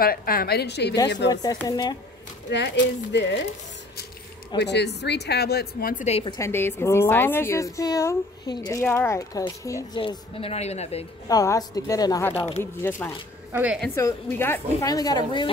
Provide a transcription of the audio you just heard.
But I didn't shave any of those. That's what that's in there? That is this, which is 3 tablets once a day for 10 days. Because he's size Long as it's huge. pill, he'd be all right. Because he just... And they're not even that big. Oh, I stick that in a hot dog. He'd be just fine. Okay, and so we finally got a really